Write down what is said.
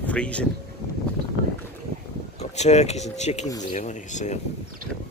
Freezing. Got turkeys and chickens here, look, you can see them.